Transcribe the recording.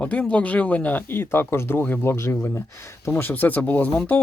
Один блок живлення і також другий блок живлення. Тому що все це було змонтовано.